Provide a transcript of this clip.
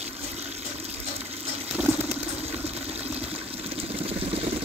(no speech)